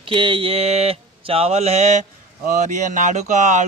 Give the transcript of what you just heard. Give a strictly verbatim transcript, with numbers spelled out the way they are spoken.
के ये चावल है और ये नाड़ू का आलू।